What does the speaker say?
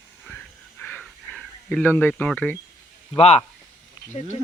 ಇಲ್ಲೊಂದು ಐತೆ ನೋಡ್ರಿ. ಬಾ.